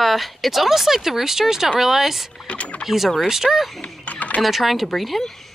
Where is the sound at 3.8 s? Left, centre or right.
Left.